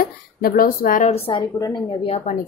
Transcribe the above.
இந்த ப்ளவுஸ் வேற ஒரு சாரீ கூட நீங்கள் வியர் பண்ணிக்கலாம்.